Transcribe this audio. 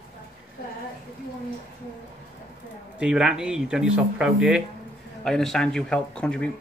David Anthony, you've done yourself proud there. I understand you helped contribute.